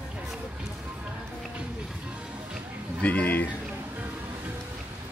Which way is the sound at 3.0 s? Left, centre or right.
Centre.